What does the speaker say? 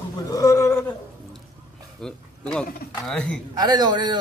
Ừ, đúng không? Đấy. À đây rồi, đây rồi.